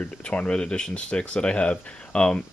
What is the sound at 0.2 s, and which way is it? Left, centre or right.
Speech, left.